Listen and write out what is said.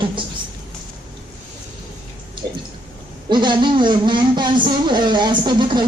Regarding man parcel, as per the